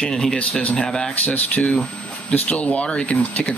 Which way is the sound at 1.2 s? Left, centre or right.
Left.